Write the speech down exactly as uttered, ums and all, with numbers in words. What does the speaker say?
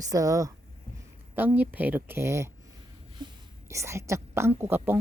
벌써 떡잎에 이렇게 살짝 빵꾸가 뻥.